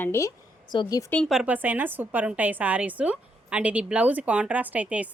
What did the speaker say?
అండి. So gifting purpose అయినా super ఉంటాయి సారీస్. అండ్ ఇది బ్లౌజ్ కాంట్రాస్ట్ అయితే.